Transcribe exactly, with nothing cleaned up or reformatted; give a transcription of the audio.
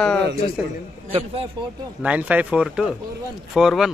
చూస్తే Nine five four two nine five four two four one. Four one.